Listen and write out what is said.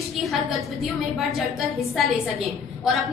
की हर गतिविधियों में बढ़ चढ़कर हिस्सा ले सकें और अपने।